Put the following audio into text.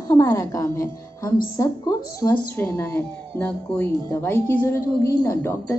हमारा काम है। हम सबको स्वस्थ रहना है, ना कोई दवाई की ज़रूरत होगी, ना डॉक्टर।